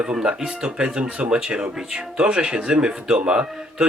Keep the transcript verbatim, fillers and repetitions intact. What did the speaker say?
Wam na isto pedzą, co macie robić. To, że siedzymy w doma, to